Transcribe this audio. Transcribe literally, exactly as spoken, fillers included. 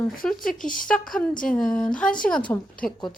솔직히 시작한 지는 한 시간 전부터 했거든.